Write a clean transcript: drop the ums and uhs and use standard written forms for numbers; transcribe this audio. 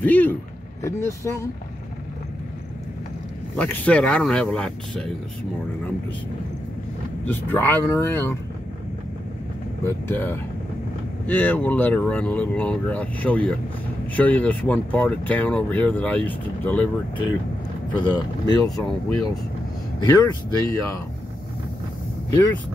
View. Isn't this something? Like I said, I don't have a lot to say this morning. I'm just driving around. But yeah, we'll let her run a little longer. I'll show you this one part of town over here that I used to deliver to for the Meals on Wheels. Here's